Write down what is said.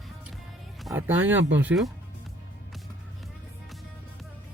આ તો અહીંયા પણ છે હો.